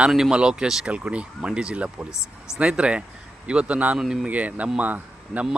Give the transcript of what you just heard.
ನಾನು ನಿಮ್ಮ ಲೋಕೇಶ್ ಕಲ್ಕುಣಿ, ಮಂಡ್ಯ ಜಿಲ್ಲಾ ಪೊಲೀಸ್. ಸ್ನೇಹಿತರೆ, ಇವತ್ತು ನಾನು ನಿಮಗೆ ನಮ್ಮ ನಮ್ಮ.